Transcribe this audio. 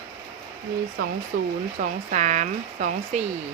มี20 23 24